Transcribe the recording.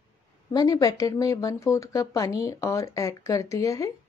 मैंने बैटर में 1/4 कप पानी और ऐड कर दिया है।